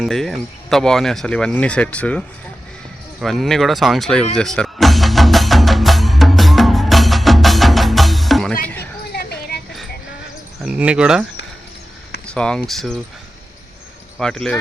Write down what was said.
ఎంత బాగున్నాయి అసలు ఇవన్నీ సెట్స్. ఇవన్నీ కూడా సాంగ్స్లో యూజ్ చేస్తారు మనకి. అన్నీ కూడా సాంగ్స్ వాటిలో.